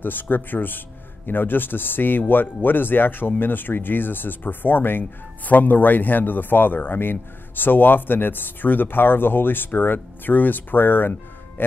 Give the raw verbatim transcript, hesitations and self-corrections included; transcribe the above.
The scriptures, you know, just to see what, what is the actual ministry Jesus is performing from the right hand of the Father. I mean, so often it's through the power of the Holy Spirit, through his prayer and,